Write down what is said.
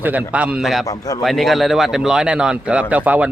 ช่วยกันปั้มนะครับ ไฟต์นี้ก็เลยได้ว่าเต็มร้อยแน่นอนสำหรับเจ้าฟ้าวัน